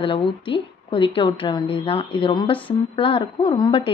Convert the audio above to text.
அதில் ஊற்றி கொதிக்க விட்டுற வேண்டியது தான். இது ரொம்ப சிம்பிளாக இருக்கும், ரொம்ப.